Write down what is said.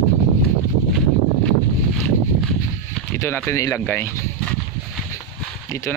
Dito natin ilagay. Dito.